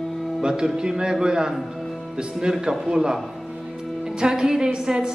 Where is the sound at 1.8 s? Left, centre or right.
Centre.